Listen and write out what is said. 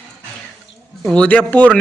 उद्या.